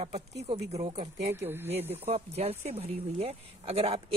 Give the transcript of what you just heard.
पत्ती को भी ग्रो करते हैं। क्यों, ये देखो आप जल से भरी हुई है। अगर आप